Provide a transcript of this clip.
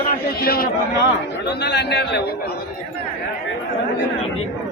200 అన్నారు.